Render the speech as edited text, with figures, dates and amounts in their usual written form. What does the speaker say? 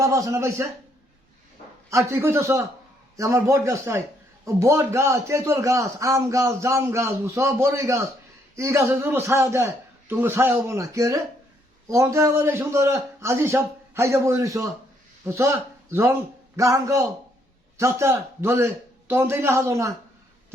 বাবা আছে না পাইছে? আর তুই কইতেছ যে আমার বট গাছ চাই। বট গাছ, তেঁতুল গাছ, আম গাছ, জাম গাছ, সব বড়ই গাছ, এই গাছে তোমার ছায়া দেয়, তোমার ছায়া হবো না কে রে? ওখান আবার এই সুন্দর আজি সব হাইজা বই রইছ, বুঝছ? যখন গাহান গাও যাত্রা দলে তখন তুই না হাজো না।